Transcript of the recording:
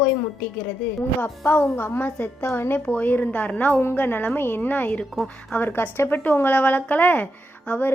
போய் முட்டிக்கிறது. உங்கள் அப்பா உங்கள் அம்மா செத்தவொடனே போயிருந்தாருன்னா உங்கள் நிலமை என்ன இருக்கும்? அவர் கஷ்டப்பட்டு உங்களை வளர்க்கல. அவர்.